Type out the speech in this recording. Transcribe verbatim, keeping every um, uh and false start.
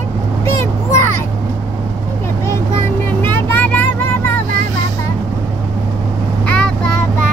Big one. The big one.